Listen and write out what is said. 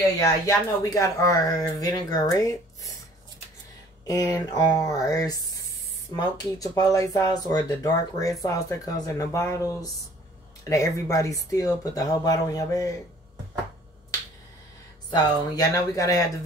Yeah, y'all know we got our vinaigrettes and our smoky chipotle sauce, or the dark red sauce that comes in the bottles that everybody still put the whole bottle in your bag. So y'all know we gotta have the